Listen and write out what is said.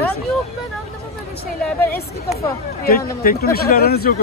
Ben yok, ben anlamam öyle şeyler. Ben eski kafa bir hanımım. Teknolojiyle aranız yok.